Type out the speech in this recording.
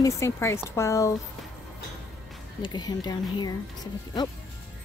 Same price, 12. Look at him down here. Oh.